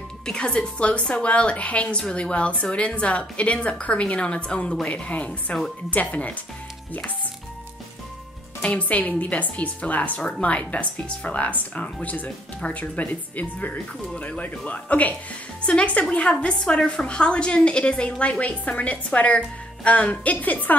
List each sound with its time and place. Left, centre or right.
0.3 s a woman's voice: centre
8.6 s a woman's voice: left
18.4 s a woman's voice: left